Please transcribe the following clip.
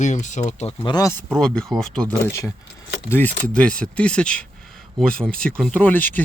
Дивимося отак ми раз. Пробіг у авто, до речі, 210 тисяч. Ось вам всі контролечки.